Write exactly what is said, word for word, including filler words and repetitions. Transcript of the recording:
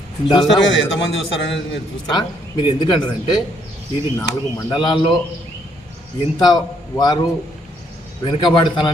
చూస్తారు కదా, ఎంతమంది వస్తారనేది మీరు చూస్తారు. ఆ, మీరు ఎందుకంటారంటే ఇది నాలుగు మండలాల్లో ఎంత వారు వెనుకబడతనాన్ని.